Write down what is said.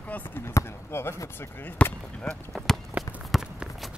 Kostki nazbieram. No weźmy przykryj chwilę.